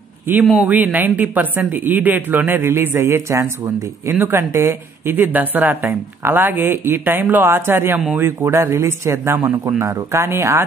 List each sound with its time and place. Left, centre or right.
0.6 s a man's voice: right
9.8 s speech: right
10.2 s speech: right